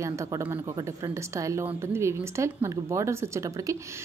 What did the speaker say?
అంతా కూడా మనకు ఒక డిఫరెంట్ స్టైల్లో ఉంటుంది, వీవింగ్ స్టైల్. మనకి బార్డర్స్ వచ్చేటప్పటికి